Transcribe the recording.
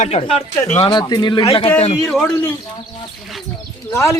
నడుస్తుంది. అయితే ఈ రోడ్డుని 4.